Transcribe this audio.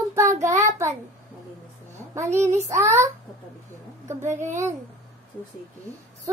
Pagarapan. Malinis a. Malinis a. Kapaligiran. Kapaligiran. Susi king.